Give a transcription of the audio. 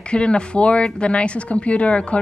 Couldn't afford the nicest computer. I